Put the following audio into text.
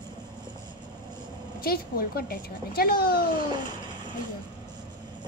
अच्छा, इस पोल को अटैच करना है। चलो भैया।